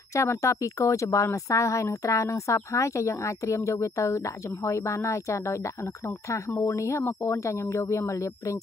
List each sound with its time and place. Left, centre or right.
0.1 s a woman's voice: left
6.7 s a woman's voice: left